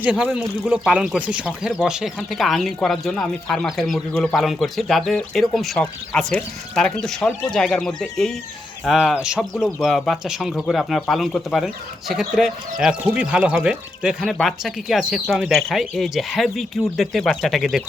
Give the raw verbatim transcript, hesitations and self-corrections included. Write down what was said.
যেভাবে মুরগিগুলো পালন করছি শখের বসে এখান থেকে আর্নিং করার জন্য আমি ফার্মাকের মুরগিগুলো পালন করছি। যাদের এরকম শখ আছে তারা কিন্তু স্বল্প জায়গার মধ্যে এই সবগুলো বাচ্চা সংগ্রহ করে আপনারা পালন করতে পারেন, সেক্ষেত্রে খুবই ভালো হবে। তো এখানে বাচ্চা কী কী আছে একটু আমি দেখাই। এই যে হ্যাভি কিউট দেখতে বাচ্চাটাকে দেখুন।